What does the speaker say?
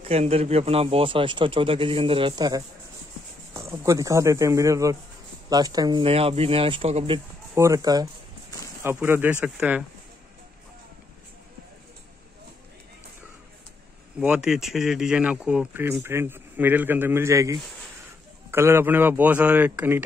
के अंदर भी अपना बहुत सारा स्टॉक 14 kg के अंदर रहता है। आपको दिखा देते हैं mirror work. Last time नया, अभी नया स्टॉक अपडेट हो रखा है, आप पूरा देख सकते हैं। बहुत ही अच्छी अच्छी डिजाइन आपको प्रिंट मिरर के अंदर मिल जाएगी। कलर अपने पास बहुत सारे।